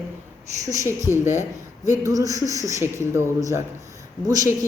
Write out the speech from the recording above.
Şu şekilde ve duruşu şu şekilde olacak. Bu şekilde.